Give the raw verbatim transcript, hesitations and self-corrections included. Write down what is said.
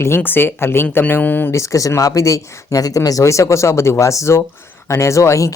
Link છે, આ link તમને હું ડિસ્ક્રિપ્શનમાં આપી દઈ, ત્યાંથી તમે જોઈ શકો છો. આ બધું વાંચજો. અને જો અહીં.